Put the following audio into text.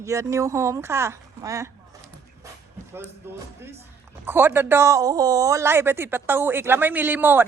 เยือน new home ค่ะ มา Close the doors, please. Close the door โอ้โห ไล่ไปติดประตูอีกแล้วไม่มีรีโมท